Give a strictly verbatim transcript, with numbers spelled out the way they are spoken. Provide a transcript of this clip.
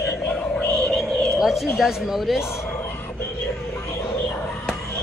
Let's do Desmodus.